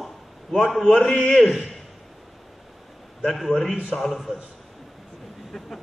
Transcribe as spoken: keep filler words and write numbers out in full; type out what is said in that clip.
What worry is, that worries all of us.